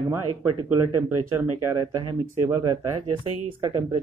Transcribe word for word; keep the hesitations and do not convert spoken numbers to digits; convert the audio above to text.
एक particular temperature में क्या रहता है, मिक्सेबल रहता है। जैसे ही इसका टेम्परेचर।